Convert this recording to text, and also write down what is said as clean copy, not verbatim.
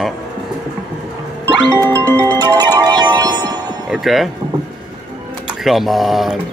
Okay. Come on.